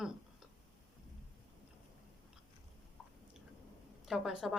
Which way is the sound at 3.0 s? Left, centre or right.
Centre.